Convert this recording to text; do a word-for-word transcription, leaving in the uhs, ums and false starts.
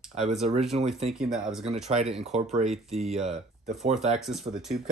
I was originally thinking that I was gonna try to incorporate the, uh, the fourth axis for the tube.